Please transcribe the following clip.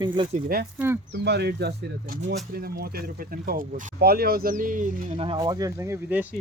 ಸ್ಪ್ರಿಂಕ್ಲರ್ಸಿಗೆ ತುಂಬಾ ರೇಟ್ ಜಾಸ್ತಿ ಇರುತ್ತೆ. 30ರಿಂದ 35 ರೂಪಾಯಿ ತನಕ ಹೋಗ್ಬೋದು. ಪಾಲಿ ಹೌಸ್ ಅಲ್ಲಿ ನಾನು ಅವಾಗ ಹೇಳ್ದಂಗೆ ವಿದೇಶಿ.